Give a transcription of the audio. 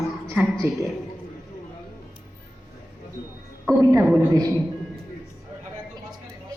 ছাত্রীকে। কবিতা বলবে সে।